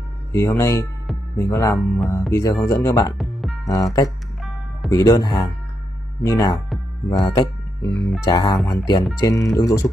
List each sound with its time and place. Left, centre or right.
0.3 s speech: centre
3.2 s music: centre
3.6 s speech: centre